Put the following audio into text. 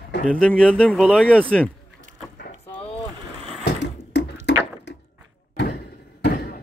Geldim geldim, kolay gelsin. Sağ ol.